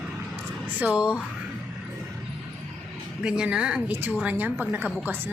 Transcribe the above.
So, ganyan na ang itsura niya pag nakabukas na.